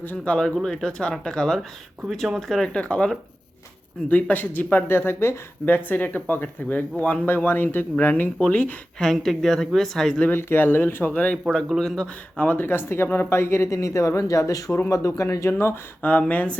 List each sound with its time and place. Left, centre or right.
0.0 s speech: left
0.3 s speech: centre
2.0 s speech: centre
2.6 s speech: centre
4.1 s speech: left
9.1 s speech: centre
10.3 s speech: left
11.1 s speech: left
11.8 s speech: centre
12.4 s speech: left
15.2 s speech: left
15.5 s speech: left
16.0 s speech: left